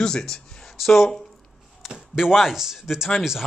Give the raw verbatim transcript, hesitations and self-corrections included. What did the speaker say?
Use it. So be wise. The time is